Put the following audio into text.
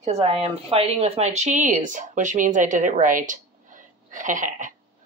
Because I am fighting with my cheese, which means I did it right.